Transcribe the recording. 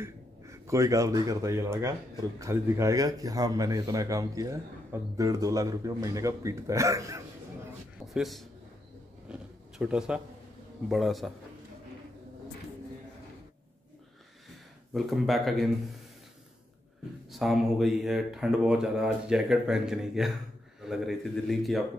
कोई काम नहीं करता ये लड़का, और खाली दिखाएगा कि हाँ मैंने इतना काम किया है, और 1.5-2 लाख रुपया महीने का पीटता है। ऑफिस छोटा सा बड़ा सा। Welcome back again. शाम हो गई है, ठंड बहुत ज़्यादा, आज जैकेट पहन के नहीं गया। लग रही थी दिल्ली की, आपको।